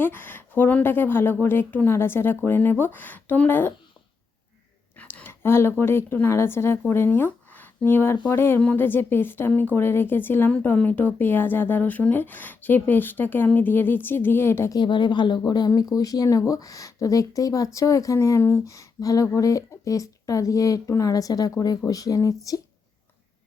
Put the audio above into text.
ফোড়নটাকে ভালো করে একটু নাড়াচাড়া করে নেব। তোমরা ভালো করে একটু নাড়াচাড়া করে নিও। নেওয়ার পরে এর মধ্যে যে পেস্টটা আমি করে রেখেছিলাম টমেটো, পেঁয়াজ, আদা রসুনের, সেই পেস্টটাকে আমি দিয়ে দিচ্ছি। দিয়ে এটাকে এবারে ভালো করে আমি কষিয়ে নেব। তো দেখতেই পাচ্ছ এখানে আমি ভালো করে পেস্টটা দিয়ে একটু নাড়াচাড়া করে কষিয়ে নিচ্ছি।